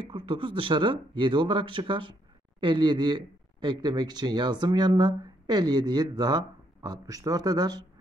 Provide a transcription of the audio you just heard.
49 dışarı 7 olarak çıkar. 57'yi eklemek için yazdım yanına. 57 7 daha 64 eder.